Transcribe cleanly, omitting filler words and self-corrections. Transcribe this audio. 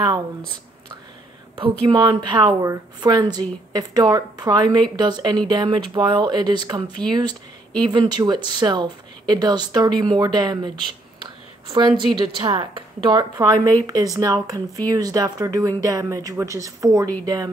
Pounds. Pokemon Power, Frenzy. If Dark Primape does any damage while it is confused, even to itself, it does 30 more damage. Frenzied Attack. Dark Primape is now confused after doing damage, which is 40 damage.